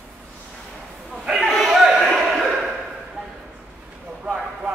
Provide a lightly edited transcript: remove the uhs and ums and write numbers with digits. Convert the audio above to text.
Right.